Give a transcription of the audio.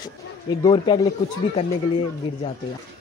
1-2 रुपया के लिए कुछ भी करने के लिए गिर जाते हैं।